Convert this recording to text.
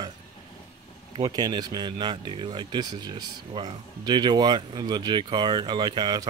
What can this man not do? Like, this is just, wow. JJ Watt, a legit card. I like how it's